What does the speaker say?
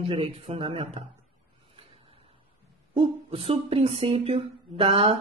Direito fundamental. O subprincípio da